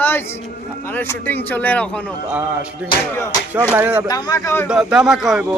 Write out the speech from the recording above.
মানে শুটিং চলে এখনো। শুটিং সব লাইনে। ধামাকা হইব। ধামাকা হইব।